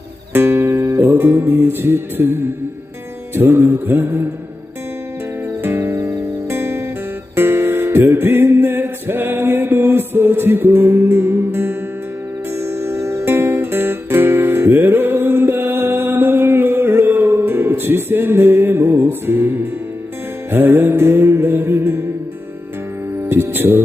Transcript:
어둠이 짙은 저녁 하늘 별빛 내 창에 부서지고 외로운 밤을 홀로 지샌 내 모습 하얀 별나를 비춰.